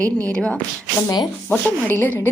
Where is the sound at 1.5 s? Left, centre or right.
Left.